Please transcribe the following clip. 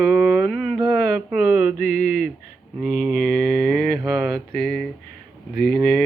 সন্ধ্যা প্রদীপ নিয়ে হাতে দিনে।